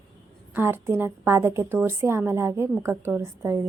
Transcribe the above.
ಆರತಿನ ಪಾದಕ್ಕೆ ತೋರಿಸಿ ಆಮೇಲೆ ಹಾಗೆ ಮುಖಕ್ಕೆ ತೋರಿಸ್ತಾ ಇದ್ದೀನಿ.